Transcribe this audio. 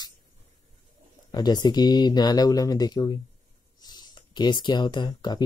और जैसे कि न्यायालय उयालय में देखे होगे केस क्या होता है, काफ़ी।